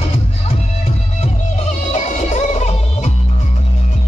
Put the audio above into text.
(no speech)